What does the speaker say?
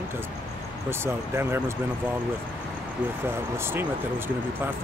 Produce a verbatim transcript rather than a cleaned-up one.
Because of course uh, Dan Larimer's been involved with with uh, with Steemit, that it was going to be platform.